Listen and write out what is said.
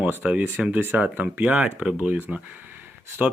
85 приблизно.